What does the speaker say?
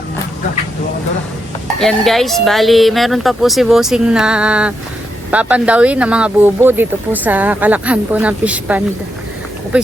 Yan guys, bali meron pa po si Bossing na papandawin ng mga bubo dito po sa kalakhan po ng fish pond. Ako po'y